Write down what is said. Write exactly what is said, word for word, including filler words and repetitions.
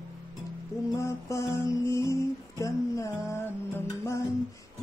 Pumapangit ka na naman.